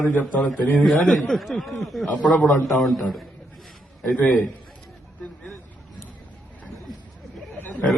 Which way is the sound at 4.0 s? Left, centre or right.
Centre.